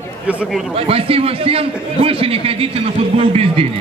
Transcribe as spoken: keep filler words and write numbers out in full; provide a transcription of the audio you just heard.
Язык мой друг. Спасибо всем. Больше не ходите на футбол без денег.